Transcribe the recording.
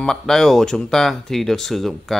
Mặt dial của chúng ta thì được sử dụng cái.